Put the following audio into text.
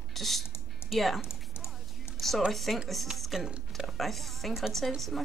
Just, yeah. So I think this is gonna, I think I'd say this is my